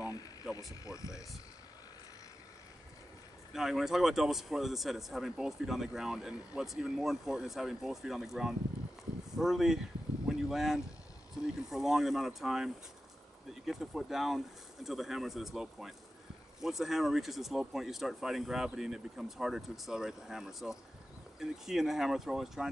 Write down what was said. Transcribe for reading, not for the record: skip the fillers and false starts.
Double support phase. Now, when I talk about double support, as I said, it's having both feet on the ground, and what's even more important is having both feet on the ground early when you land so that you can prolong the amount of time that you get the foot down until the hammer's at its low point. Once the hammer reaches its low point, you start fighting gravity and it becomes harder to accelerate the hammer. So the key in the hammer throw is trying